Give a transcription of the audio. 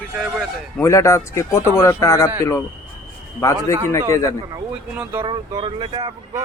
মহিলাটা আজকে কত বড় একটা আঘাত পেল, বাঁচবে কি না কে জানে। ওই কোনো দরলেটা।